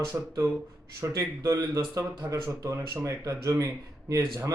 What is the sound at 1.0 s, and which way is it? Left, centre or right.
A man's voice, right.